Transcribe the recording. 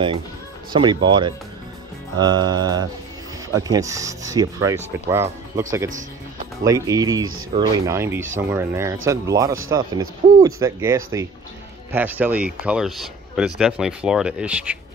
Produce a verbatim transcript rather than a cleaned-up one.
Thing. Somebody bought it. Uh, I can't see a price, but wow, looks like it's late eighties, early nineties, somewhere in there. It's a lot of stuff, and it's, whoo, it's that ghastly pastel-y colors, but it's definitely Florida-ish.